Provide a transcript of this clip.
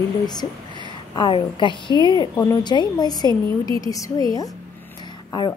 লৈছোঁ আৰু গাখীৰ অনুযায়ী মই চেনিও দি দিছোঁ এয়া। আৰু।